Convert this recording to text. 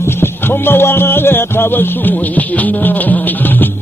Kumba wana le ka ba su kinna.